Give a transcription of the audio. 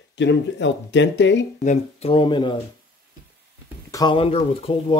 Get them al dente, and then throw them in a colander with cold water.